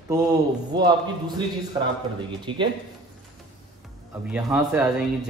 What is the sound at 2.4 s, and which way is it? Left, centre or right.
Speech, centre.